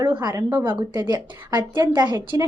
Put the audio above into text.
ಆರಂಭವಾಗುತ್ತದೆ. ಅತ್ಯಂತ ಹೆಚ್ಚಿನ.